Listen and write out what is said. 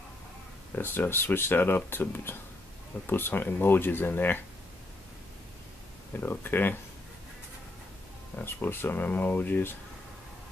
Let's just switch that up to put some emojis in there. Hit OK. Let's put some emojis.